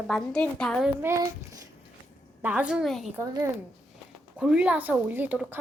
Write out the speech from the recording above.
만든 다음에 나중에 이거는 골라서 올리도록.